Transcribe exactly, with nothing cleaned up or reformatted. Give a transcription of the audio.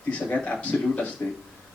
ती सगळ्यात ॲब्सल्यूट असते.